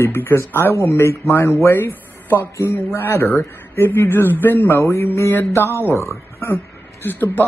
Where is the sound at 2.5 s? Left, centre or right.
Left.